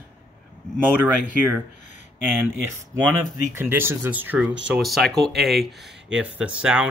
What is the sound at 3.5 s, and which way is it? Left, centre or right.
Speech, centre.